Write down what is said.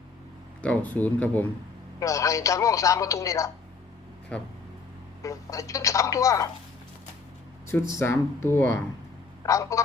90ครับผม เออให้จับลงสามประตูนี่ละ ครับ ชุดสามตัว ชุดสามตัว สามตัว